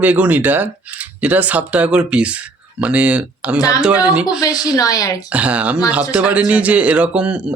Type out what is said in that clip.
বেগুনিটা, যেটা 7 টাকা করে পিস, মানে আমি ভাবতে পারিনি, খুব বেশি নয় আর কি। হ্যাঁ, আমি ভাবতে পারিনি যে এরকম।